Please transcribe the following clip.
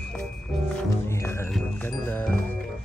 Ayan, ang ganda.